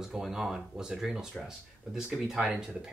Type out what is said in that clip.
Was going on was adrenal stress, but this could be tied into the